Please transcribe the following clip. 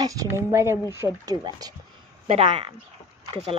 Questioning whether we should do it, but I am, because I